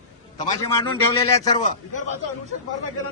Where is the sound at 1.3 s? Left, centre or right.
Centre.